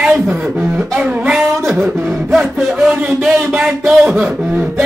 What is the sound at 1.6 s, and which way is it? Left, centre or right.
Speech, centre.